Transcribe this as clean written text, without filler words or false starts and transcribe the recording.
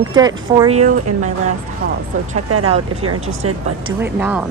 Linked it for you in my last haul, so check that out if you're interested, but do it now.